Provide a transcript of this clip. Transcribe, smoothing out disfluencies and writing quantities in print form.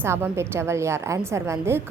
சாபம் பெற்றவள் யார்? ஆன்சர் வந்து